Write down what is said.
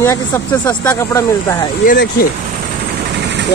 दुनिया की सबसे सस्ता कपड़ा मिलता है, ये देखिए।